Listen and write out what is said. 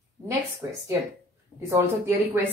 Next question is also theory question.